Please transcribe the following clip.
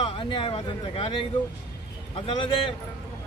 ಅನ್ಯಾಯವಾದಂಥ ಕಾರ್ಯ ಇದು. ಅದಲ್ಲದೆ.